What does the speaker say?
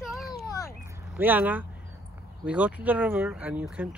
Liana, we go to the river and you can.